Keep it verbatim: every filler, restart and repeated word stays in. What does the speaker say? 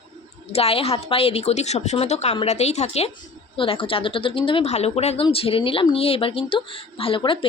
গায়ে হাত পায়ে এদিক ওদিক সবসময় তো কামড়াতেই থাকে। তো দেখো চাদর টাদর কিন্তু আমি ভালো করে একদম ঝেড়ে নিলাম, নিয়ে এবার কিন্তু ভালো করে।